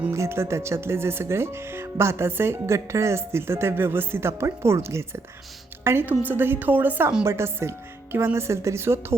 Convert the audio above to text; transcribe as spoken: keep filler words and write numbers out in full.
घेतलं, त्याच्यातले जे सगळे भाताचे गठ्ठळे असतील तर ते व्यवस्थित आपण फोडून घ्यायचे. आणि तुमचं दही थोडंसं आंबट असेल किंवा नसेल तरीसुद्धा.